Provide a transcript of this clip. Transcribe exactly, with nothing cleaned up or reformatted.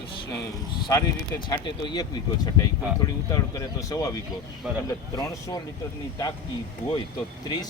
સારી રીતે છાંટે તો એક વીઘો છટાય, કોઈ થોડી ઉતાવળ કરે તો સવા વીઘો. બરાબર. એટલે ત્રણસો લીટરની ટાંકી હોય તો ત્રીસ.